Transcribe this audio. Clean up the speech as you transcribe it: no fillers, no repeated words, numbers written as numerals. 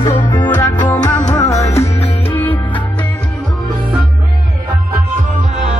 Loucura como amante. Perdi muito sofrer apaixonado.